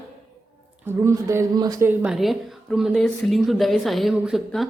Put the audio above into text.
रूमसुद्धा मस्त एक भारी आहे. रूममध्ये सिलिंगसुद्धा गाईस आहे, बघू शकता.